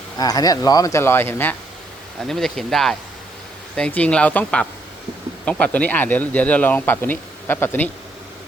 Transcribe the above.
คราวนี้ล้อมันจะลอยเห็นไหมฮะ อันนี้มันจะเข็นได้ แต่จริงๆเราต้องปรับตัวนี้เดี๋ยวเราลองปรับตัวนี้แป๊บปรับตัวนี้